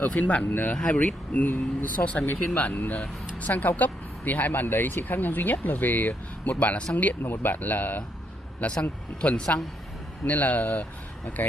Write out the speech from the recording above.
Ở phiên bản hybrid so sánh với phiên bản xăng cao cấp thì hai bản đấy chỉ khác nhau duy nhất là về một bản là xăng điện và một bản là xăng thuần xăng, nên là cái.